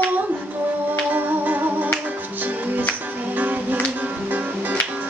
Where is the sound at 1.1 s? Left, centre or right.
Right.